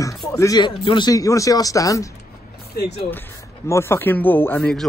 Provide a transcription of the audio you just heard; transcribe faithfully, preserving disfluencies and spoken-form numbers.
Legit. Do you want to see? You want to see our stand? The exhaust. My fucking wall and the exhaust.